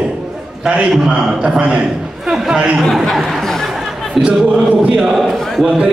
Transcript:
Karibu mama, tafanyaje? Karibu. Nitakuwa hapo pia.